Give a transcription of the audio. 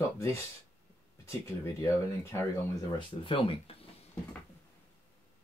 Stop this particular video and then carry on with the rest of the filming.